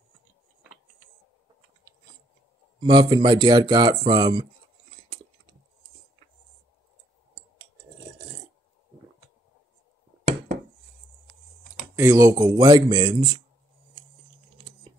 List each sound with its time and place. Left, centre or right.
2.8 s a man's voice: centre
11.9 s a man's voice: centre